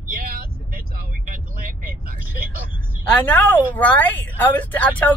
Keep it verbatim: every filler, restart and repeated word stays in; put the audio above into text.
Yeah, I said, that's all we got to laugh at ourselves. I know, right? I was I told.